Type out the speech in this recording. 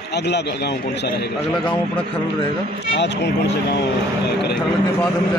अगला गांव कौन सा रहेगा? अगला गांव अपना खरल रहेगा। आज कौन कौन से गांव करेंगे? खरल के बाद हम।